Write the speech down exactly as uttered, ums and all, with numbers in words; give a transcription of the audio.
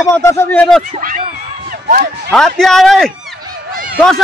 दर्शक हेर्नुहोस्, हात्ती आयो है। दर्शक।